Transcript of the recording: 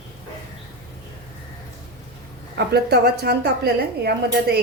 आपला तवा छान तापलेला आहे. यामध्ये आता